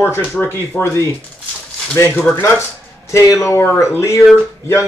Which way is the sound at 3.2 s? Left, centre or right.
Left.